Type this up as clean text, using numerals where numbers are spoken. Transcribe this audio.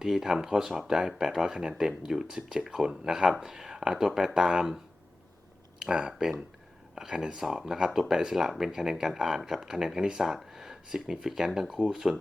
ที่ทำข้อสอบได้ 800 คะแนนเต็มอยู่ 17 คนนะครับตัวแปรตามเป็นคะแนนสอบนะครับ ตัวแปรอิสระเป็นคะแนนการอ่านกับคะแนนคณิตศาสตร์ significant ทั้งคู่ส่วน